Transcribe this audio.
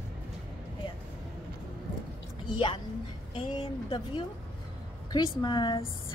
Ayan. Yan. And the view, Christmas.